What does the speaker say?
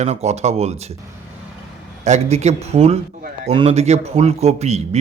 যেন কথা বলছে। একদিকে ফুল, অন্যদিকে ফুলকপি।